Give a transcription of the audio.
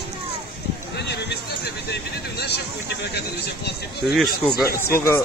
Ты видишь, сколько.